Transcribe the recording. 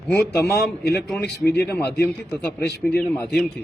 હું તમામ ઇલેક્ટ્રોનિક્સ મીડિયાના માધ્યમથી તથા પ્રેસ મીડિયાના માધ્યમથી.